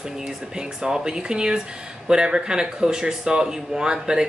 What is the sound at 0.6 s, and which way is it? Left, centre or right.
Speech, centre.